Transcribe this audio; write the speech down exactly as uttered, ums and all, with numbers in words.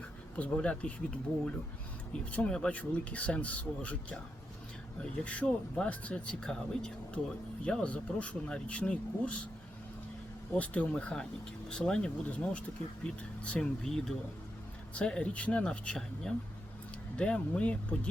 Позбавляти їх від болю. І в цьому я бачу великий сенс свого життя. Якщо вас це цікавить, то я вас запрошую на річний курс остеомеханіки. Посилання буде знову ж таки під цим відео. Це річне навчання, де ми поділимося.